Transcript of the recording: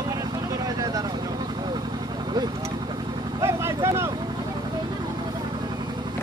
সুন্দর হয়ে যায়, দাঁড়াও।